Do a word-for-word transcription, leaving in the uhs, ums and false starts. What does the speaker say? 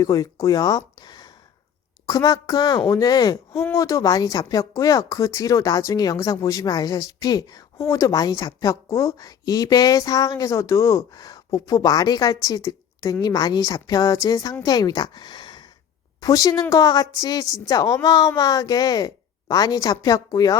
있고요. 그만큼 오늘 홍어도 많이 잡혔고요. 그 뒤로 나중에 영상 보시면 아시다시피 홍어도 많이 잡혔고 입의 상황에서도 목포 마리갈치 등이 많이 잡혀진 상태입니다. 보시는 것과 같이 진짜 어마어마하게 많이 잡혔고요.